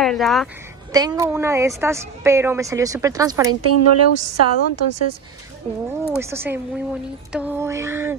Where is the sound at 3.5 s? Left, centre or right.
Right.